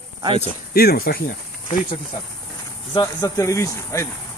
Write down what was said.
Ajde. Idemo, Strahinja. 3-4 sata. Za televiziju, ajde.